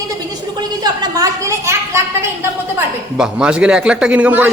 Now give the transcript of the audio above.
কিন্তু বিজনেস শুরু করে কিন্তু আপনার মাস গেলে 1 লাখ টাকা ইনকাম করতে পারবেন। বাহ, মাস গেলে 1 লাখ টাকা ইনকাম করা।